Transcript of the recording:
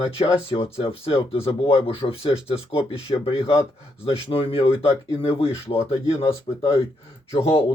На часі оце все, от не забуваємо, що все ж це скопище бригад значною мірою так і не вийшло. А тоді нас питають, чого у